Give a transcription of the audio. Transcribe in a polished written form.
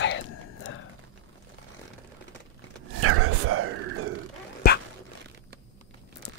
Reines ne le veulent pas.